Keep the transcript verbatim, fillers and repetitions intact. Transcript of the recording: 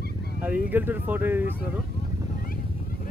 అది eagle tour photo తీస్తున్నారు.